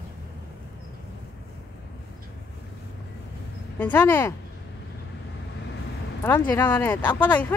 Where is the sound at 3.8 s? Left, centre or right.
Centre.